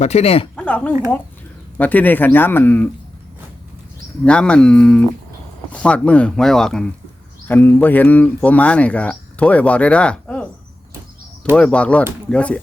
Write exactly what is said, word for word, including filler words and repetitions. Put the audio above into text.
บัดที่นี่ มันออกหนึ่งหก บัดที่นี่ขันย้ำมันย้ำมันฮอดมือหวยออกนั่นคันบ่เห็นผมมานี่ก็โทรไปบอกได้เด้อ เออ โทรไปบอกรถเดี๋ยวสิ